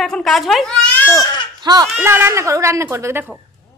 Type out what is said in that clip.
এখন কাজ হয় তো। হ্যাঁ, রান্না করো, রান্না করবে দেখো।